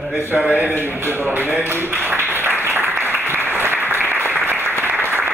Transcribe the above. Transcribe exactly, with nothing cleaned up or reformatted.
S R L di Vincenzo Rovinelli.